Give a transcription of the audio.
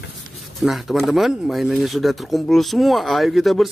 Nah teman-teman, mainannya sudah terkumpul semua. Ayo kita bersihkan.